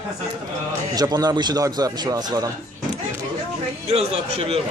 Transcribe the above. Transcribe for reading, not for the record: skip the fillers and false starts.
Japonlar bu işi daha güzel yapmış Fransızlardan. Biraz daha pişebilir mi?